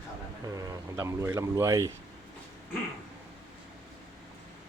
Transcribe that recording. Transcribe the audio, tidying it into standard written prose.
ร่ำรวยร่ำรวย